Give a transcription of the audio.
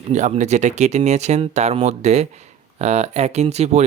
আপনি যেটা কেটে নিয়েছেন তার মধ্যে 1 ইঞ্চি।